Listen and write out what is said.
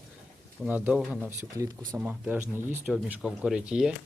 Вона довга, на всю клітку сама теж не їсть, обмішка в кориті є.